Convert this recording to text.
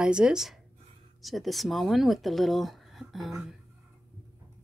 Sizes. So the small one with the little